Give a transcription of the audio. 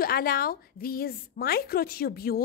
Allow these microtubules.